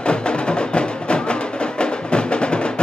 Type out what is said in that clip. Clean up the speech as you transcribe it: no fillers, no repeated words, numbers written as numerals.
(no speech)